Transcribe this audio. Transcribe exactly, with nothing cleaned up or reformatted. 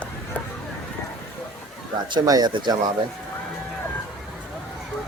ဒါချင်းမိုင်ရဲ့သင်္ကြန်ပါပဲ။